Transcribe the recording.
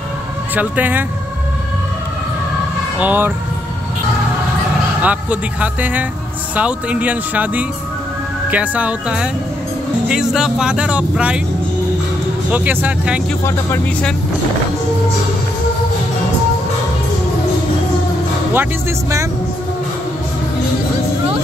चलते हैं और आपको दिखाते हैं साउथ इंडियन शादी कैसा होता है। He is the father of bride. Okay sir, thank you for the permission. What is this ma'am?